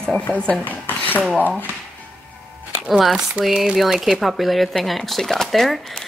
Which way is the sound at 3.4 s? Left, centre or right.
Right.